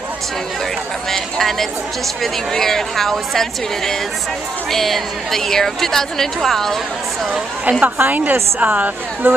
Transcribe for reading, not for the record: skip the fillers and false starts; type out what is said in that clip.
To learn from it. And it's just really weird how censored it is in the year of 2012. So. And behind us, Louis.